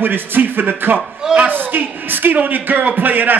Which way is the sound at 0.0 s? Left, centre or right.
Right.